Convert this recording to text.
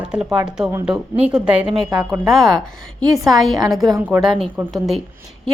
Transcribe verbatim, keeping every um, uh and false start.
హారతులు పాడుతూ ఉండు. నీకు ధైర్యమే కాకుండా ఈ సాయి అనుగ్రహం కూడా నీకుంటుంది.